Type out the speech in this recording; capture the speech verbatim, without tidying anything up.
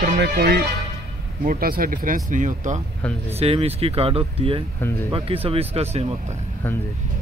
में कोई मोटा सा डिफरेंस नहीं होता। हाँ जी। सेम इसकी कार्ड होती है। हाँ जी। बाकी सब इसका सेम होता है। हाँ जी।